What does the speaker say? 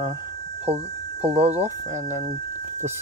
Pull those off, and then this